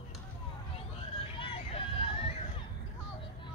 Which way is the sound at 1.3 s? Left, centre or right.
Left.